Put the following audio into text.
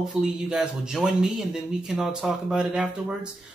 Hopefully you guys will join me and then we can all talk about it afterwards.